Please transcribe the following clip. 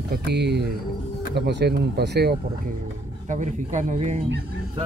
Aquí estamos haciendo un paseo porque está verificando bien.